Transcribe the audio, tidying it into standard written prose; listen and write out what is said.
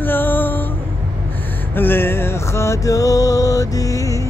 לכה דודי.